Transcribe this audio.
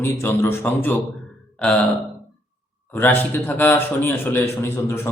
চন্দ্র সংযোগ, রাশিতে থাকা শনি আসলে শনি চন্দ্র।